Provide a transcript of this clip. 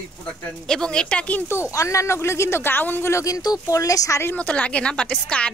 এবং এটা কিন্তু অন্যান্যগুলো কিন্তু গাউনগুলো কিন্তু পরলে শাড়ির মতো লাগে না, বাট স্কার্ট।